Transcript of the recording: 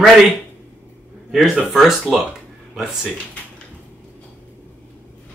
Ready? Here's the first look. Let's see.